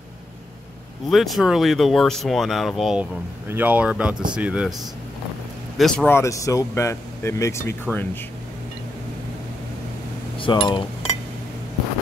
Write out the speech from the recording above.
Literally the worst one out of all of them. And y'all are about to see this. This rod is so bent, it makes me cringe. So,